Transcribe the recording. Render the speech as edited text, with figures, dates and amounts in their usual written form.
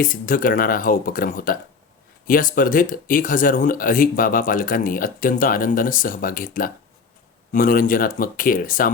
सिद्ध करणारा हा उपक्रम होता. या स्पर्धेत 1000हून अधिक बाबा पालकांनी अत्यंत आनंदानं सहभाग घेतला. मनोरंजनात्मक खेळ.